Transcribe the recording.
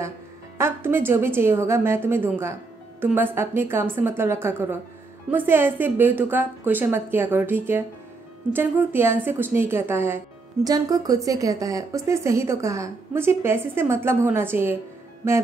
अब तुम्हें जो भी चाहिए होगा मैं तुम्हें दूंगा, तुम बस अपने काम से मतलब रखा करो, मुझसे ऐसे बेतुका क्वेश्चन मत किया करो, ठीक है। जंगकुक तियांग से कुछ नहीं कहता है। जंगकुक खुद से कहता है, उसने सही तो कहा, मुझे पैसे से मतलब होना चाहिए। मैं।